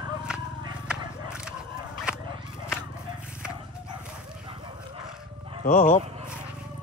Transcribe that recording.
Oh, hop.